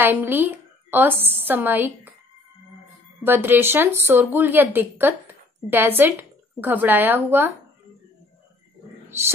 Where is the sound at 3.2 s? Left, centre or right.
Centre.